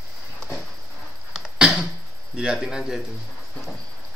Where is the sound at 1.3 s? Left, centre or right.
Centre.